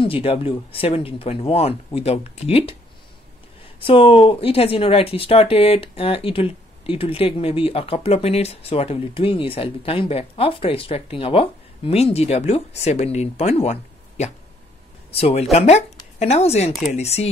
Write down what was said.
MinGW 17.1 without Git. So it has, you know, rightly started. It will take maybe a couple of minutes. So what I will be doing is I'll be coming back after extracting our MinGW 17.1. Yeah. So welcome back, and now as you can clearly see